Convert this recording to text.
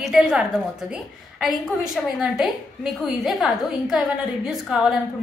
డీటెయిల్గా అర్థమవుతుంది. అండ్ ఇంకో విషయం ఏంటంటే మీకు ఇదే కాదు ఇంకా ఏమైనా రివ్యూస్ కావాలనుకుంటే.